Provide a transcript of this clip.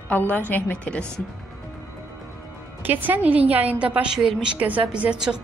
Allah rəhmət eləsin. Keçən ilin yayında baş vermiş qəza bizə çox